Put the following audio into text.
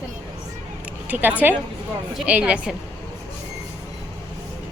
ঠিক আছে, এই দেখেন।